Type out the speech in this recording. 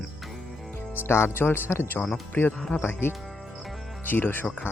Star জলসার জনপ্রিয় ধারাবাহিক চিরসখা।